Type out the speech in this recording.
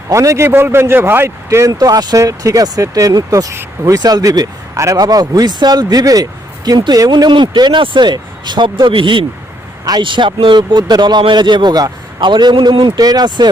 অনেকেই বলবেন যে ভাই ট্রেন তো আসে, ঠিক আছে, ট্রেন তো হুইসেল দিবে। আরে বাবা, হুইসেল দিবে, কিন্তু এমন এমন ট্রেন আছে শব্দবিহীন, আইসা আপনার উপর দিয়ে ডলা মেরে যাবো গা। আবার এমন এমন ট্রেন আছে।